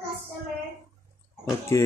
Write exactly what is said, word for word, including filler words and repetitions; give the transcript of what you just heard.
Customer. Okay.